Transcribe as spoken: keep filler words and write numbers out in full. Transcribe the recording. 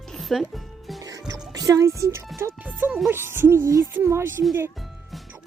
Tatlısın. Çok güzelsin, çok tatlısın. Ay, seni yiyesim var şimdi. Çok